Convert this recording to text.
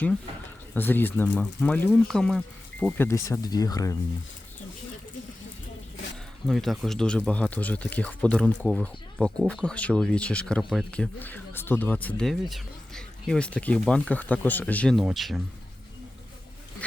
З різними малюнками по 52 гривні. Ну і також дуже багато вже таких в подарункових упаковках чоловічі шкарпетки 129. І ось в таких банках також жіночі.